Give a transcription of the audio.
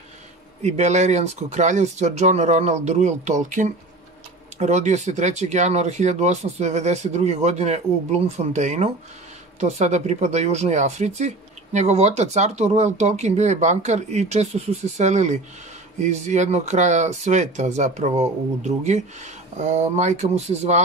I Beleriandskog kraljevstva John Ronald Reuel Tolkien. Rodio se 3. januara 1892. godine u Bloemfonteinu, to sada pripada Južnoj Africi. Njegov otac Arthur Reuel Tolkien bio je bankar i često su se selili iz jednog kraja sveta zapravo u drugi. Majka mu se zvala